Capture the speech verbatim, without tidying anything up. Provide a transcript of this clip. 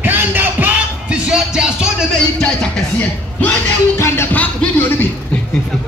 Kandapa fisio te asɔ de bɛ yi tight akɛseɛ. Wɔn na ewu Kandapa video no bi.